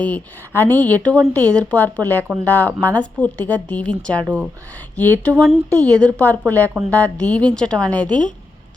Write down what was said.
అని ఎటువంటి ఎదురుపార్పు లేకుండా మనస్ఫూర్తిగా దీవించాడు. ఎటువంటి ఎదురుపార్పు లేకుండా దీవించటం అనేది.